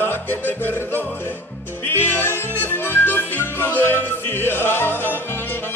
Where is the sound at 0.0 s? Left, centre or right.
Left.